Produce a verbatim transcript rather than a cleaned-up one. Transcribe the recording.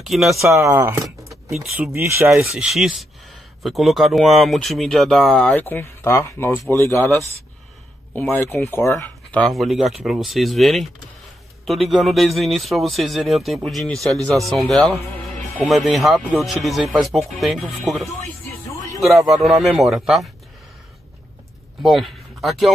Aqui nessa Mitsubishi A S X foi colocada uma multimídia da Icom, tá? nove polegadas, uma Icom Core, tá? Vou ligar aqui pra vocês verem. Tô ligando desde o início pra vocês verem o tempo de inicialização dela. Como é bem rápido, eu utilizei faz pouco tempo, ficou gra- gravado na memória, tá? Bom, aqui é